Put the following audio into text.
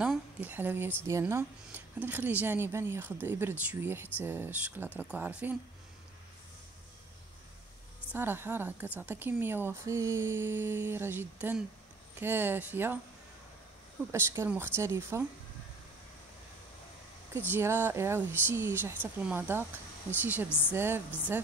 ديال الحلويات ديالنا. غادي نخليه جانبا ياخذ يبرد شوية حيت الشوكولاط راكو عارفين صراحة راه كتعطي كمية وفيرة جدا كافيه وباشكال مختلفة، كتجي رائعة وهشيشه حتى في المذاق، هشيشه بزاف بزاف.